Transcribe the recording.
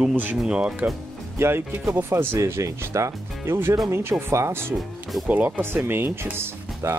Humus de minhoca. E aí o que que eu vou fazer, gente, tá? Eu geralmente eu coloco as sementes, tá?